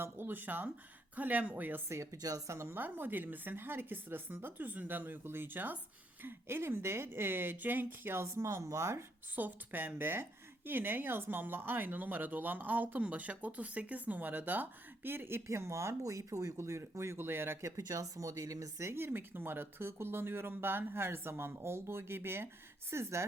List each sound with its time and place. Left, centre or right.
0.0 s speech: right
2.5 s speech: right
9.3 s speech: right
15.4 s speech: right
17.8 s speech: right
18.9 s speech: right